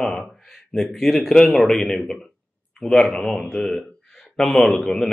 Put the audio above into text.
இந்த கிரகங்களோட இணைவுகள். உதாரணமாக வந்து நம்மளுக்கு வந்து